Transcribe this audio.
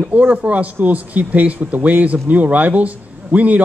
In order for our schools to keep pace with the waves of new arrivals, we need